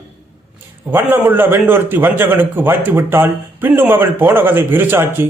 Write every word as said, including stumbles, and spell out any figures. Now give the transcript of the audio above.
வண்ணமுள்ள வெண்ணொருத்தி வஞ்சகனுக்கு வாய்த்து விட்டாள், பின்னும் அவள் போன கதை விருசாச்சு.